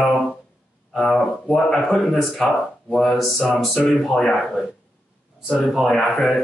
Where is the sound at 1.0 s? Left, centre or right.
Centre.